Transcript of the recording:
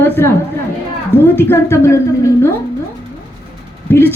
స్తోత్రం. భూదిగంతముల నుండి నేను.